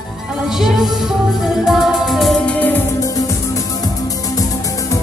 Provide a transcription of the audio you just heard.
I just want to love you.